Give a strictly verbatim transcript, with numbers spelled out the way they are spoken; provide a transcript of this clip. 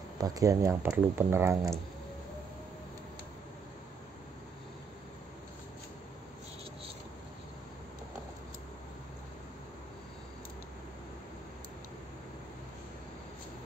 Bagian yang perlu penerangan.